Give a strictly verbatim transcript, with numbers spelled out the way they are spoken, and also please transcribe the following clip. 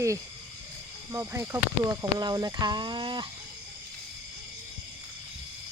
มอบให้ครอบครัวของเรานะคะ